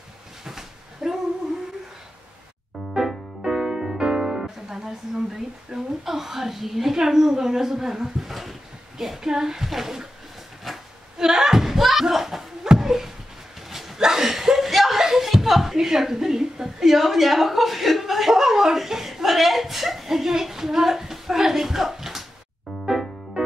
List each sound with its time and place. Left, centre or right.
0.5 s dog: centre
3.4 s music: centre
5.7 s a sound: right
6.0 s a sound: centre
7.0 s a woman's voice: centre
11.1 s slam: centre
12.7 s a sound: centre
13.9 s chuckle: centre
22.8 s music: centre